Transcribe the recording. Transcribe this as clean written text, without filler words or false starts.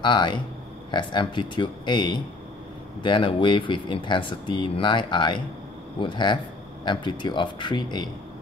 I has amplitude A, then a wave with intensity 9I would have amplitude of 3A.